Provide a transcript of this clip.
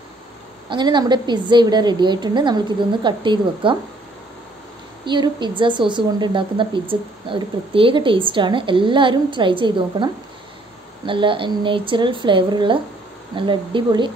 അങ്ങനെ നമ്മുടെ പിസ്സ ഇവിടെ റെഡി ആയിട്ടുണ്ട്. നമ്മൾക്കിതൊന്ന് കട്ട് ചെയ്ത് വെക്കാം. ഈ ഒരു പിസ്സ സോസ് കൊണ്ട് ഉണ്ടാക്കുന്ന പിസ്സ ഒരു പ്രത്യേക ടേസ്റ്റാണ്. എല്ലാവരും ട്രൈ ചെയ്ത് നോക്കണം. നല്ല നാച്ചുറൽ ഫ്ലേവറുള്ള നല്ല അടിപൊളി.